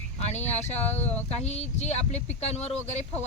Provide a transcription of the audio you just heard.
आणि अशा काही जी आपले पिकांवर वगैरे.